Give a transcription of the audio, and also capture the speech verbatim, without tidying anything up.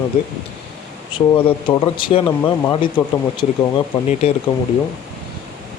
அது. ஸோ அதை தொடர்ச்சியாக நம்ம மாடி தோட்டம் வச்சுருக்கவங்க பண்ணிகிட்டே இருக்க முடியும்.